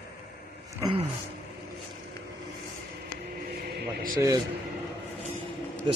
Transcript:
Like I said, this